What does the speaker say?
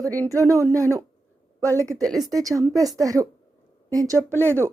ఎవరింట్లోనో ఉన్నాను. వాళ్ళకి తెలిస్తే చంపేస్తారు. నేను చెప్పలేదు.